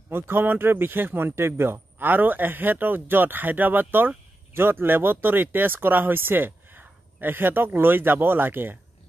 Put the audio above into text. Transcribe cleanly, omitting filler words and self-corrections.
মুখ্যমন্ত্ৰীৰ বিশেষ মন্তব্য। আৰু এখেতক য'ত হায়দৰাবাদৰ য'ত লেবৰেটৰী টেষ্ট কৰা হৈছে, এখেতক লৈ যাব লাগে।